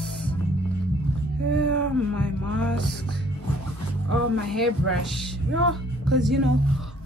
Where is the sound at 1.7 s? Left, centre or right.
Right.